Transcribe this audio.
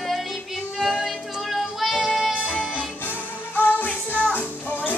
Believe you throw it all away. Oh, it's not all.